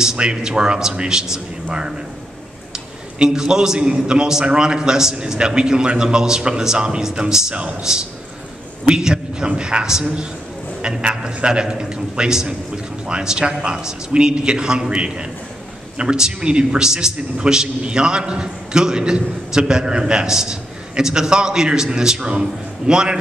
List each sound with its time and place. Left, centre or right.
0.0 s a man's voice: centre
7.1 s music: centre
7.5 s a man's voice: right